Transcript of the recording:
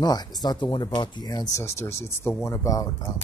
Not. It's not the one about the ancestors. It's the one about